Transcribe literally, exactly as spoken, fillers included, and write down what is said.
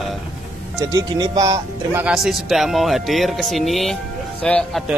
Jadi gini, Pak, terima kasih sudah mau hadir ke sini. Saya ada.